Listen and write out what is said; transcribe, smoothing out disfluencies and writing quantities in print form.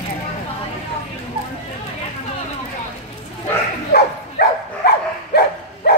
(no speech)